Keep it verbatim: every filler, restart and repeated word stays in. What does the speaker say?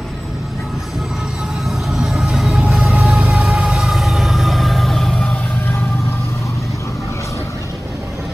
(no speech)